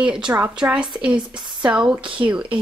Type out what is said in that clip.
Drop dress is so cute.